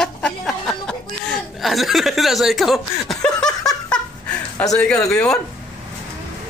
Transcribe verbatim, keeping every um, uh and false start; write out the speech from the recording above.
Dili ra man ko kuya. Asa nasa ikaw? Asa ikaw na kuyawan?